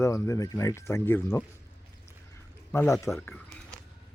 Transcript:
தான் வந்து இன்றைக்கி நைட்டு தங்கியிருந்தோம். நல்லா தான் இருக்குது.